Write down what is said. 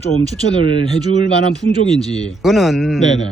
좀 추천을 해줄 만한 품종인지. 그거는 네네.